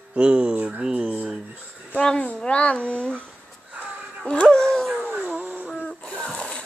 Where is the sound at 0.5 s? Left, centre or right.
Right.